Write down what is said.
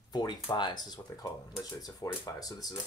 45s is what they call them. Literally, it's a 45. So this is a